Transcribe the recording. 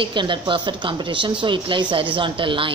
Under perfect competition, so it lies horizontal line.